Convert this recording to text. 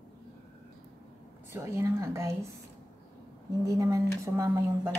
So, ayan na nga guys. Hindi naman sumama yung balat.